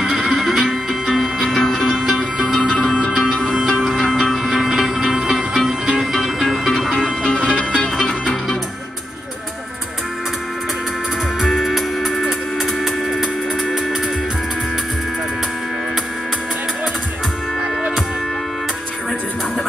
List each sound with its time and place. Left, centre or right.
0.0 s music: centre; by 3.5 s left
4.1 s music: centre
5.9 s music: centre
7.2 s music: left
11.5 s music: centre